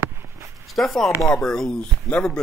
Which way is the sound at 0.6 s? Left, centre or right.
Centre.